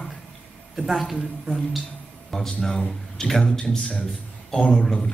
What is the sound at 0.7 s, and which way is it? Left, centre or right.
Speech, centre.